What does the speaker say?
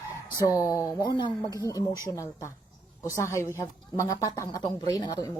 So mao nang magiging emotional ta. Usahay we have mga pata ang atong brain, ang atong.